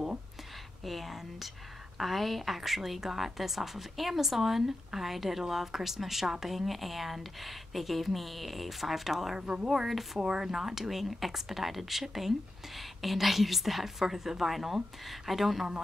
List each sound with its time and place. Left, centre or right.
0.8 s a woman's voice: centre
10.1 s a woman's voice: centre